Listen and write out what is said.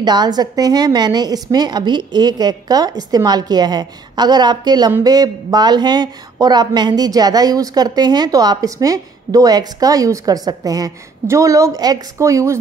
डाल सकते हैं। मैंने इसमें अभी एक एग का इस्तेमाल किया है। अगर आपके लंबे बाल हैं और आप मेहंदी ज़्यादा यूज़ करते हैं तो आप इसमें 2 एग्स का यूज़ कर सकते हैं। जो लोग एग्स को यूज़